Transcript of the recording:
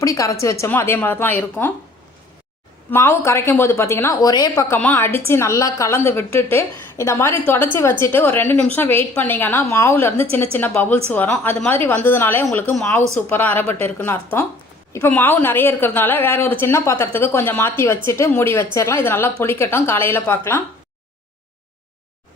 எப்படி கரைச்சி வச்சோமோ அதே மாதிரி தான் இருக்கும். மாவு கரைக்கும் போது பார்த்திங்கன்னா ஒரே பக்கமாக அடித்து நல்லா கலந்து விட்டுட்டு இந்த மாதிரி தொடச்சி வச்சுட்டு ஒரு 2 நிமிஷம் வெயிட் பண்ணிங்கன்னா மாவுலேருந்து சின்ன சின்ன பபுள்ஸ் வரும். அது மாதிரி வந்ததுனாலே உங்களுக்கு மாவு சூப்பராக அரைப்பட்டு இருக்குன்னு அர்த்தம். இப்போ மாவு நிறைய இருக்கிறதுனால வேற ஒரு சின்ன பாத்திரத்துக்கு கொஞ்சம் மாற்றி வச்சுட்டு மூடி வச்சிடலாம். இது நல்லா புளிக்கட்டும், காலையில் பார்க்கலாம்.